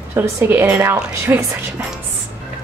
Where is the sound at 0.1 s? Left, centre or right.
Right.